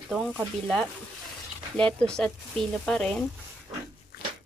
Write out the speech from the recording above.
Itong kabila, lettuce at pipino pa rin.